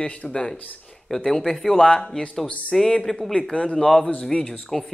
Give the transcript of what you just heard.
Estudantes. Eu tenho um perfil lá e estou sempre publicando novos vídeos. Confira.